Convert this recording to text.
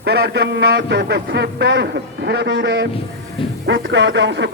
করার জন্য চৌকস ফুটবল ধীরে ধীরে কুচকাওয়াজে অংশ।